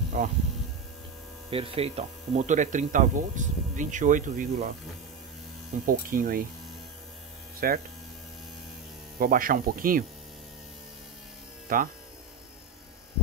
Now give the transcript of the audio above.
Ó, perfeito, ó. O motor é 30 volts, 28, um pouquinho aí, certo? Vou abaixar um pouquinho, tá?